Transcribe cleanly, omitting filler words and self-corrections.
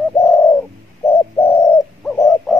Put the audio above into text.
(no speech)